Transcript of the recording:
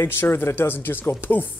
Make sure that it doesn't just go poof.